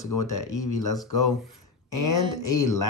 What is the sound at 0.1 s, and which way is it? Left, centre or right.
Speech, left.